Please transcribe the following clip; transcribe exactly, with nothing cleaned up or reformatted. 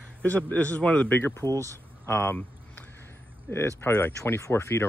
This is, a, this is one of the bigger pools. Um, it's probably like twenty-four feet.